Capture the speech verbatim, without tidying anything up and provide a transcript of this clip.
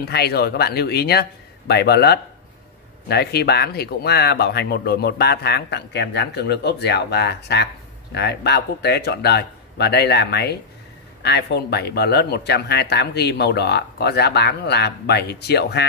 Thay rồi các bạn lưu ý nhé. bảy Plus. Đấy, khi bán thì cũng bảo hành một đổi một ba tháng, tặng kèm dán cường lực ốp dẻo và sạc. Đấy, bao quốc tế trọn đời. Và đây là máy iPhone bảy Plus một trăm hai mươi tám gi ga bai màu đỏ, có giá bán là bảy triệu hai.